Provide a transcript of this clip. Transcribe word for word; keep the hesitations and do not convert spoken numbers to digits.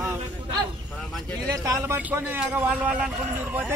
మీరే తాళ్ళు పట్టుకొని వాళ్ళు వాళ్ళు అనుకుని మీరు పోతే.